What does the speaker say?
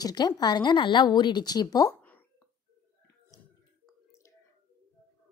வச்சுருக்கேன். பாருங்கள், நல்லா ஊறிடுச்சு. இப்போது.